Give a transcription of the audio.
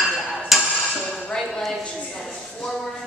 So with the right leg, she's going forward.